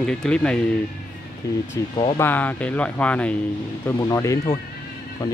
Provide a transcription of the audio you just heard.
Cái clip này thì chỉ có ba cái loại hoa này tôi muốn nói đến thôi. Còn